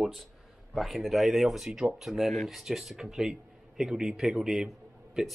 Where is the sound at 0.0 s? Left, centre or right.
Centre.